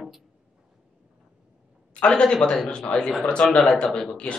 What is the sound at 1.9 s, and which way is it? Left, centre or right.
A man's voice, centre.